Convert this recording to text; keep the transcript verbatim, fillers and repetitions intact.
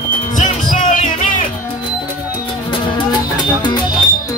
Team Sans Limite.